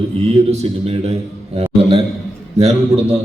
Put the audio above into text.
ഈ ഒരു സിനിമയുടെ തന്നെ ഞാൻ ഉൾപ്പെടുന്ന.